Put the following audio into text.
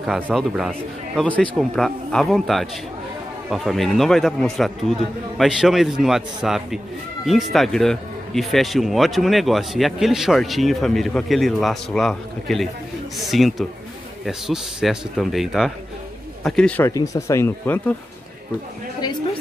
Casal do Brás, pra vocês comprar à vontade. Ó, família, não vai dar pra mostrar tudo, mas chama eles no WhatsApp, Instagram e feche um ótimo negócio. E aquele shortinho, família, com aquele laço lá, com aquele cinto, é sucesso também, tá? Aquele shortinho está saindo quanto? 3 por